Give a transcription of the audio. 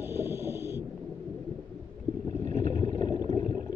(no speech)